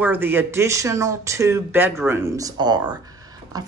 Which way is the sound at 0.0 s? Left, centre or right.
Centre.